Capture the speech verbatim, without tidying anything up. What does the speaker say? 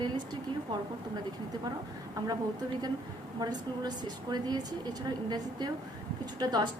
প্লেলিস্টে গিয়ে পরপর তোমরা দেখে নিতে পারো। আমরা ভৌত বিজ্ঞান মডেল স্কুলগুলো শেষ করে দিয়েছি। এছাড়াও ইংরাজিতেও কিছুটা দশ।